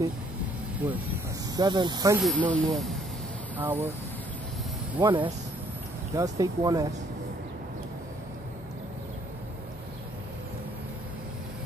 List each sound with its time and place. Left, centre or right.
1.6 s speech: centre
2.1 s speech: centre
5.0 s speech: right